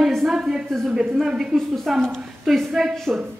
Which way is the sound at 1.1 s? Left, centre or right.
Centre.